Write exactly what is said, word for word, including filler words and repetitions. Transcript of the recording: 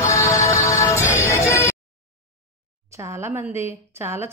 చాలామంది చాలా.